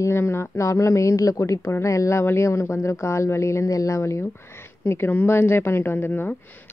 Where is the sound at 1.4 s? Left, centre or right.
Left.